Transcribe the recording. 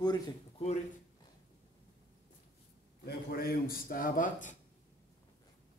Currit et cucurrit. Leoporeum stabat.